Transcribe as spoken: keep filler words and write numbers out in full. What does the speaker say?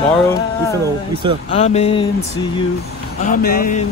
Tomorrow, we finna, we finna. I'm into you. I'm in.